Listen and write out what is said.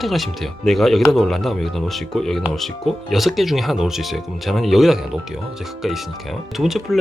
선택하시면 돼요. 내가 여기다 놓으려다 하면 여기다 놓을 수 있고 여기다 놓을 수 있고 6개 중에 하나 놓을 수 있어요. 그럼 저는 여기다 그냥 놓을게요. 제가 가까이 있으니까요. 두 번째.